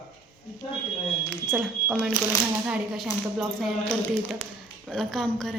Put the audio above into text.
चला, कमेंट करून सांगा साडी कशी आहे. तर ब्लॉग एंड करते इथं, मला काम करायचं.